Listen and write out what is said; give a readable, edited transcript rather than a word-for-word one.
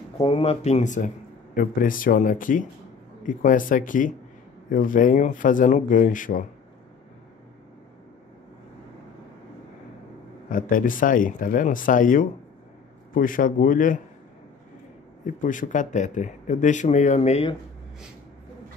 Com uma pinça eu pressiono aqui e com essa aqui eu venho fazendo o gancho, ó. Até ele sair, tá vendo? Saiu, puxo a agulha e puxo o catéter. Eu deixo meio a meio.